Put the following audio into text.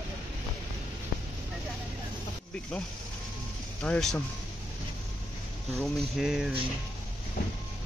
Big, no? Tiresome. Roaming here and.